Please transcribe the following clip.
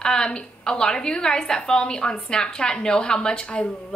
A lot of you guys that follow me on Snapchat know how much I